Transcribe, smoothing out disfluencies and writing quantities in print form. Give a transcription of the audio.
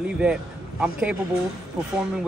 Believe that I'm capable of performing.